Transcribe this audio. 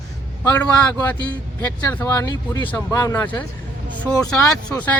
પડવા આગવાથી ફ્રેક્ચર થવાની પૂરી સંભાવના છે. સોસાયટી.